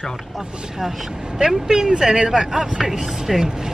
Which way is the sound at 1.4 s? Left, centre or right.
Centre.